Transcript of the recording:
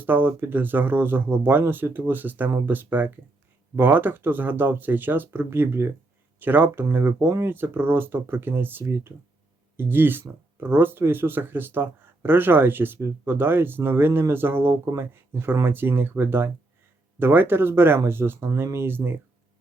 Поставило під загрозу глобальну світову систему безпеки. Багато хто згадав в цей час про Біблію, чи раптом не виповнюється пророцтво про кінець світу. І дійсно, пророцтва Ісуса Христа вражаюче співпадають з новинними заголовками інформаційних видань. Давайте розберемось з основними із них.